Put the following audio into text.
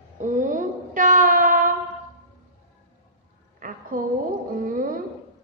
ઊંટ. આખો ઉ.